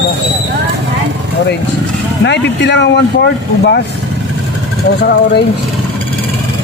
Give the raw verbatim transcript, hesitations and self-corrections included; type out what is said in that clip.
Orange. nine fifty lang ang one fourth, ubas. O saka orange.